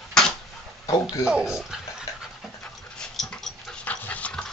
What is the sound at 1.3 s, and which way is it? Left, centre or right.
Dog, centre.